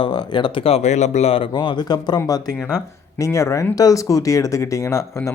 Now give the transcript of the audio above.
இடத்துக்கு அவைலபிளாக இருக்கும். அதுக்கப்புறம் பார்த்தீங்கன்னா நீங்கள் ரெண்டல் ஸ்கூட்டி எடுத்துக்கிட்டிங்கன்னா இந்த